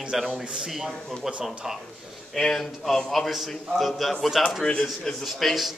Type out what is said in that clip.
That only see what's on top. And obviously, what's after it is the space.